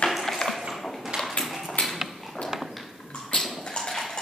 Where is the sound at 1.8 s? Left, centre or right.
Centre.